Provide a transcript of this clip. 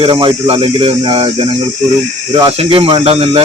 ായിട്ടുള്ള അല്ലെങ്കിൽ ജനങ്ങൾക്കൊരു ആശങ്കയും വേണ്ട എന്നുള്ള.